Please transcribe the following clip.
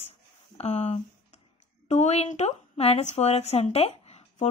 2 into minus 4x అంటే.